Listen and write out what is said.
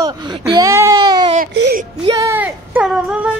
ये।